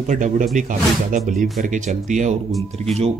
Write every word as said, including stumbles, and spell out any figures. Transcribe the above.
ऊपर W W काफी ज्यादा बिलीव करके चलती है और गुंथर की जो।